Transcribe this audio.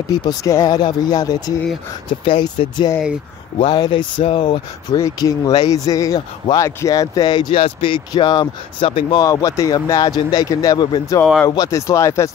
People scared of reality to face the day? Why are they so freaking lazy? Why can't they just become something more? What they imagine they can never endure. What this life has.